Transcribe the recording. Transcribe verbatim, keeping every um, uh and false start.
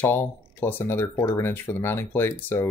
tall, plus another quarter of an inch for the mounting plate. So